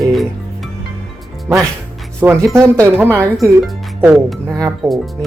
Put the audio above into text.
มาส่วนที่เพิ่มเติมเข้ามาก็คือโอบนะครับโอบ